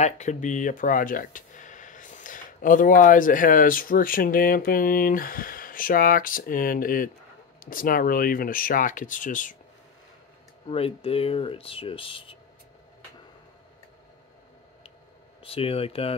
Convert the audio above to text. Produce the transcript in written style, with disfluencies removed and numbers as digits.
That could be a project. Otherwise, it has friction dampening shocks, and it's not really even a shock. It's just right there. It's just, see, like that.